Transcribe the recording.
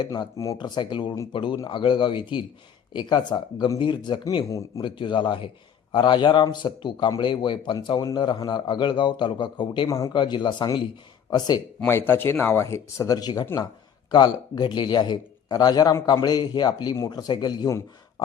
प्रयत्नात मोटरसायकलवरून पडून आगळगाव येथील एकाचा गंभीर जखमी होऊन मृत्यू झाला आहे. राजाराम सत्तू कांबळे, वय 55, राहणार आगळगाव, तालुका कवठे महांकाळ, जिल्हा सांगली असे मयताचे नाव आहे. सदरची घटना काल घडलेली आहे. राजाराम कांबळे हे आपली मोटरसायकल घेऊन.